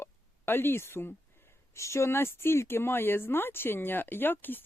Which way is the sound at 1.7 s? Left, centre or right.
Left.